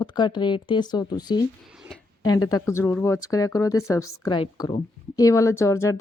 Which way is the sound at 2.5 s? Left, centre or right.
Centre.